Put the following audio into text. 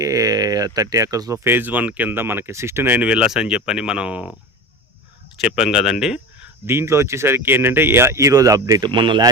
30 ఏకర్స్లో phase 1 కింద మనకి 69 villas అని చెప్పని మనం చెప్పాం కదండి. దీంట్లో వచ్చేసరికి ఏంటంటే ఈరోజు అప్డేట్ మొన్న లాస్ట్.